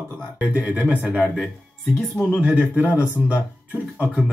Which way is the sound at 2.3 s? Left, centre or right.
Centre.